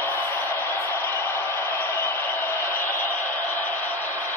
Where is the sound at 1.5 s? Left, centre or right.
Left.